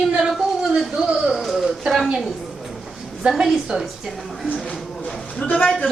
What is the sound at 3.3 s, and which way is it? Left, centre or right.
Speech, centre.